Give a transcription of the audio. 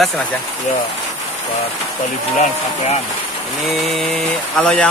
Mas ya. Ya, buat bali bulan sampean. Ini kalau yang